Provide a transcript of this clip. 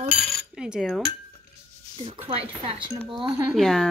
I do. They're quite fashionable. Yeah.